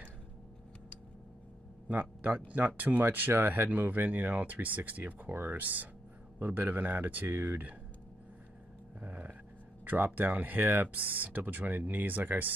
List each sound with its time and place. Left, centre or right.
1.9 s speech: right
5.3 s speech: right
9.0 s a sound: right
9.8 s speech: right